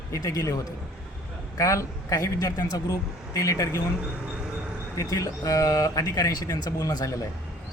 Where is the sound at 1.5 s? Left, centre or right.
Left.